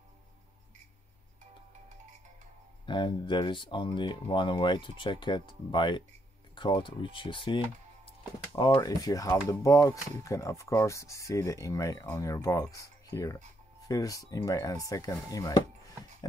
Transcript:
And there is only one way to check it, by code which you see, or if you have the box, you can of course see the IMEI on your box here, first IMEI and second IMEI. And